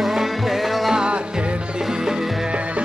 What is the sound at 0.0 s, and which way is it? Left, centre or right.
Music, centre.